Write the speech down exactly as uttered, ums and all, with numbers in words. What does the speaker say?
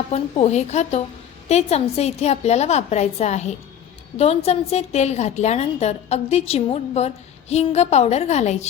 आपण पोहे खातो ते चमचे इथे आपल्याला वापरायचं आहे. दोन चमचे तेल घातल्यानंतर अगदी चिमूटभर हिंग पावडर घालायची.